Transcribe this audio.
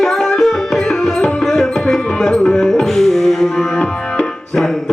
பெண்ணல்லவே.